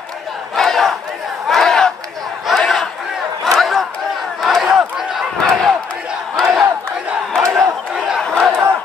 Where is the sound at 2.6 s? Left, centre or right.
Centre.